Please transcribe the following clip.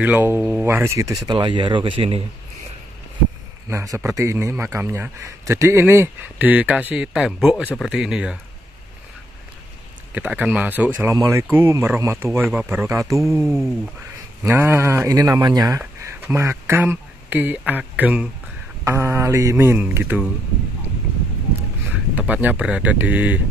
Waris gitu setelah Yaro ke sini. Nah, seperti ini makamnya. Jadi ini dikasih tembok seperti ini ya. Kita akan masuk. Assalamualaikum warahmatullahi wabarakatuh. Nah, ini namanya makam Ki Ageng Alimin gitu. Tepatnya berada di